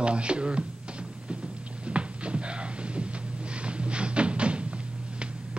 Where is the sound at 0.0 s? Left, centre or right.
Right.